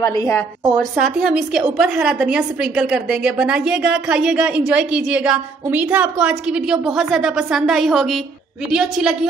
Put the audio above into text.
वाली है। और साथ ही हम इसके ऊपर हरा धनिया स्प्रिंकल कर देंगे। बनाइएगा, खाइएगा, इंजॉय कीजिएगा। उम्मीद है आपको आज की वीडियो बहुत ज्यादा पसंद आई होगी। वीडियो अच्छी लगी।